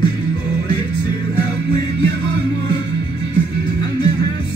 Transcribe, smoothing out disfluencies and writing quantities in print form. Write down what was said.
Bought it to help with your homework. And the house.